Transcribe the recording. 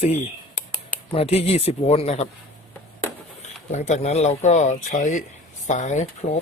มาที่ 20 โวลต์นะครับ หลังจากนั้นเราก็ใช้สายโพลบ